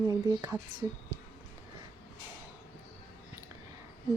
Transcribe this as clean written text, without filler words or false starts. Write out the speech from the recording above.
একদিকে খাচ্ছি।